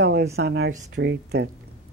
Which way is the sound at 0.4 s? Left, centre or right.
Right.